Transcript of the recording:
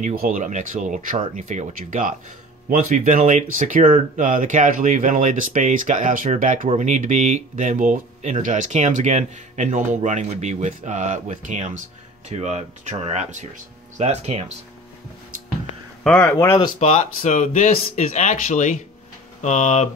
You hold it up next to a little chart and you figure out what you've got. Once we ventilate, secured the casualty, ventilate the space, got atmosphere back to where we need to be, then we'll energize CAMS again, and normal running would be with CAMS to determine our atmospheres. So that's CAMS. All right, one other spot. So this is actually